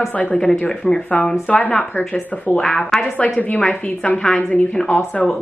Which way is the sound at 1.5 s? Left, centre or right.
Left.